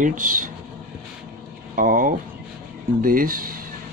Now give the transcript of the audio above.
Of this.